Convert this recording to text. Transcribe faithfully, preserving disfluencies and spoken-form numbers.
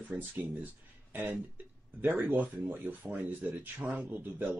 Different schemas. And very often what you'll find is that a child will develop.